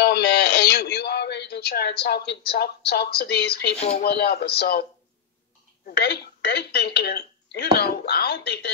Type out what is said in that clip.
Man, and you already been trying to talk to these people or whatever. So they thinking, you know, I don't think they.